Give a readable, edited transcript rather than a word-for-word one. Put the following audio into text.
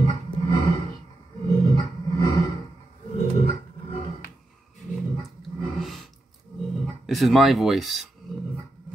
This is my voice.